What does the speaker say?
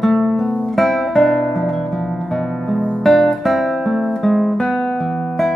(no speech)